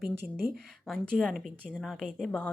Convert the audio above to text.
అనిపించింది, మంచిగా అనిపించింది నాకైతే బాగా.